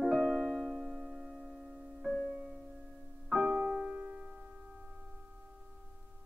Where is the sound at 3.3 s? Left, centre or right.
Right.